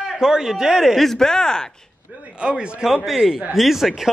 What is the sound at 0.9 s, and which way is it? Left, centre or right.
Speech, centre.